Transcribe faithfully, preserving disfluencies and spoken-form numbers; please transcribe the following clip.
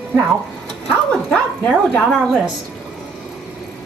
Now, how would that narrow down our list?